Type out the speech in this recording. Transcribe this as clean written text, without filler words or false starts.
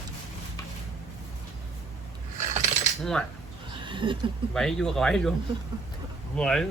ห่วย ไหวอยู่ก็ไหวอยู่ ไหว